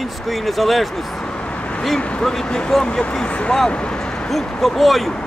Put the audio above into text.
Української незалежності, тим провідником, який звав дух до бою.